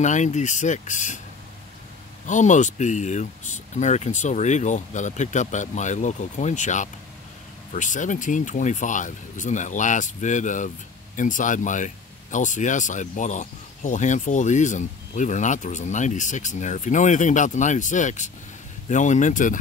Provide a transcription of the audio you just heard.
96 almost BU American Silver Eagle that I picked up at my local coin shop for $17.25. It was in that last vid of inside my LCS. I had bought a whole handful of these, and believe it or not, there was a 96 in there. If you know anything about the 96, they only minted,